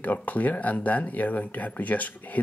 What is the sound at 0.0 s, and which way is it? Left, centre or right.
Speech, left.